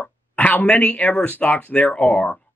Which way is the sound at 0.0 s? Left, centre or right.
Left.